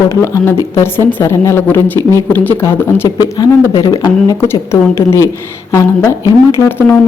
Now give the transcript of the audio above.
కోడలు అన్నది దర్శన్ శరణ్యల గురించి, మీ గురించి కాదు అని చెప్పి ఆనంద భైరవి అనన్యకు చెప్తూ ఉంటుంది. ఆనంద, ఏం మాట్లాడుతున్నావు?